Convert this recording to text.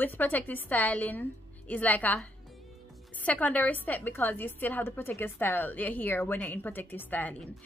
With protective styling is like a secondary step because you still have to protect your hair when you're in protective styling.